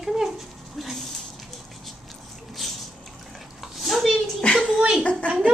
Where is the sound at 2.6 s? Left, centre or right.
Centre.